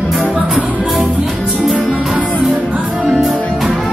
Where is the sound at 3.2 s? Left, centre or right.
Centre.